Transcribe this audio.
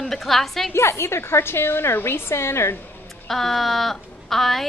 The classics? Yeah, either cartoon or recent or... I